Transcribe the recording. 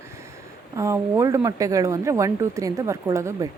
Old ಮೊಟ್ಟೆಗಳು ಅಂದರೆ 1, 2, 3 ಅಂತ ಬರ್ಕೊಳ್ಳೋದು ಬೆಟರ್.